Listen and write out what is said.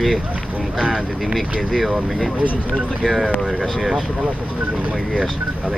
Που μου κάνανε την τιμή και δύο όμιλοι, και ο εργασίας, ο Ηλίας, αλλά